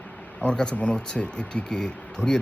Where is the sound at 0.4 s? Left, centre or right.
Centre.